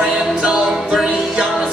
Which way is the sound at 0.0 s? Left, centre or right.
Centre.